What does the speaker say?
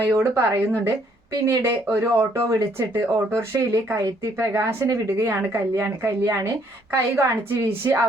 പറയുന്നുണ്ട്. പിന്നീട് ഒരു ഓട്ടോ വിളിച്ചിട്ട് ഓട്ടോറിക്ഷയിൽ കയറ്റി പ്രകാശനെ വിടുകയാണ് കല്യാണി. കൈ കാണിച്ച് വീശി.